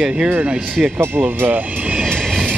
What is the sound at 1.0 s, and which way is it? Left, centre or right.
Speech, right.